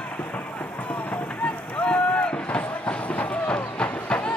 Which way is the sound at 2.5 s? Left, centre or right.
Left.